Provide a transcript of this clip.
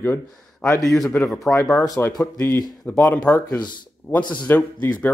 Good. I had to use a bit of a pry bar, so I put the bottom part, because once this is out, these bearings